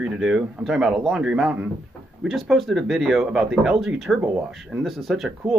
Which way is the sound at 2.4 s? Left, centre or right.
Centre.